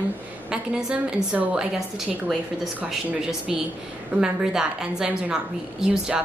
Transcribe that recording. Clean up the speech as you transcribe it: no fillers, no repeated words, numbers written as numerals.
Mechanism. And so I guess the takeaway for this question would just be, remember that enzymes are not used up.